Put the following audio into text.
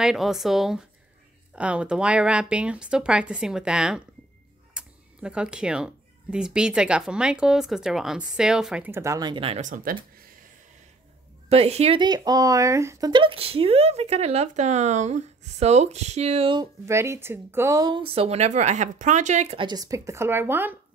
Also with the wire wrapping, I'm still practicing with that. Look how cute. These beads I got from Michael's because they were on sale for I think $1.99 or something. But here they are. Don't they look cute? Oh my god, I love them. So cute. Ready to go. So whenever I have a project, I just pick the color I want.